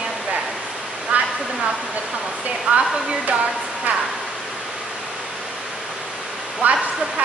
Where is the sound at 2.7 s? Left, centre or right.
Right.